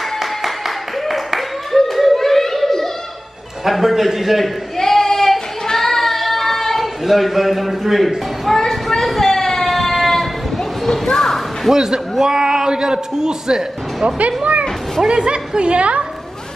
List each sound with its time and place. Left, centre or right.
0.2 s clapping: centre
3.6 s a man's voice: centre
4.7 s child singing: centre
8.5 s a sound: centre
9.7 s train: centre
11.1 s a sound: centre
11.7 s a man's voice: centre
14.0 s speech: right
15.0 s a woman's voice: right